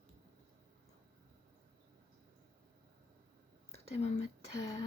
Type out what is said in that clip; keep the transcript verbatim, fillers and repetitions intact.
Tutaj mamy T.